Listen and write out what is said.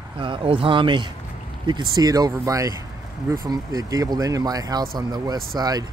Old Hommy. You can see it over my roof from the gabled end of my house on the west side.